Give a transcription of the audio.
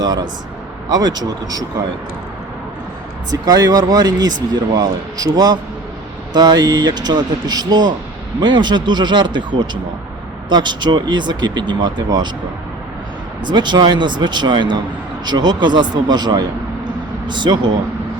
Зараз. А ви чого тут шукаєте? Цікавій Варварі ніс відірвали. Чував? Та і якщо на те пішло, ми вже дуже жерти хочемо, так що і язики піднімати важко. Звичайно, звичайно. Чого козацтво бажає? Всього.